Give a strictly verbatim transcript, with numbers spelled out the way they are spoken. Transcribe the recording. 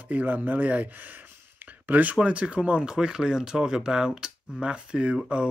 Illan Meslier. But I just wanted to come on quickly and talk about Matthew O.